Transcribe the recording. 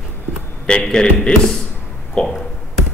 Take care in this code.